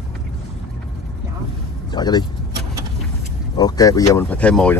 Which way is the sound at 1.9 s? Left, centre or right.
Centre.